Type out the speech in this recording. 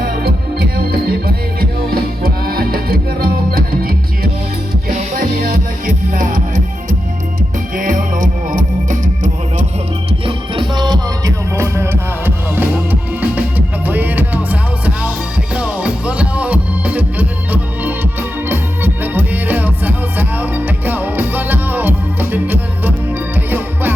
หมดแก้วมีใบเดียว กว่าจะถึงเรานานจริงเชียว แก้วใบเดียวละกินลาย แก้วโน โนโน ยกเธอโนแก้วโมนา มุน แล้วคุยเรื่องสาวสาวๆให้เขาก็เล่าจนเกินทน แล้วคุยเรื่องสาวสาวๆให้เขาก็เล่าจนเกินทนก็ยกว่า